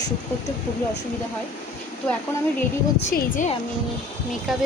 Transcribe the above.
Shoot করতে খুবই অসুবিধা হয়। তো এখন আমি রেডি হচ্ছি, এই যে আমি মেকআপে।